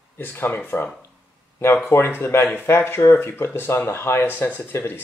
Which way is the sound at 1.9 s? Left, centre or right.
Left.